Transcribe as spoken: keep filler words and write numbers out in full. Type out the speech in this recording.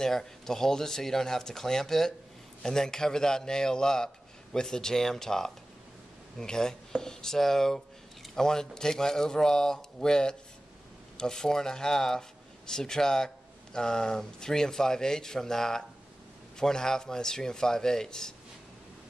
There to hold it so you don't have to clamp it, and then cover that nail up with the jamb top. Okay, so I want to take my overall width of four and a half, subtract um, three and five eighths from that, four and a half minus three and five eighths.